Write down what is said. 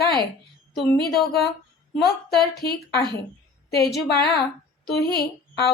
काय तुम्ही दोघं? मग तर ठीक आहे. तेजू बाळा, तूही.